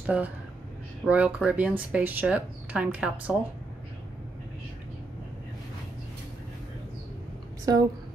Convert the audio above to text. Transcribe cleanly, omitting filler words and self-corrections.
The Royal Caribbean spaceship time capsule. So